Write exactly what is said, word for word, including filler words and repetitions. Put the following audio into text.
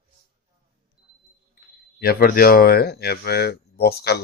यहाँ पर दिया हुआ है, यहाँ पे बॉक्स का।